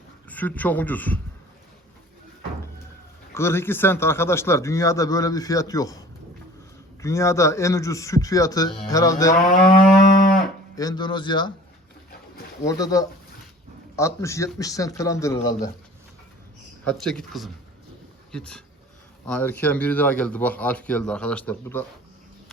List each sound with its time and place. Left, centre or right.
0.3 s a man's voice: centre
3.3 s speech: centre
7.0 s speech: centre
10.8 s speech: centre
12.6 s speech: centre
16.8 s a man's voice: centre